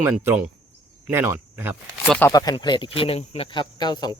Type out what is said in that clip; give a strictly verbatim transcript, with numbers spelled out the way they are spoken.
มันตรง แน่นอนนะครับ ตรวจสอบกับแผ่น plate อีกทีนึงนะครับ เก้าสอง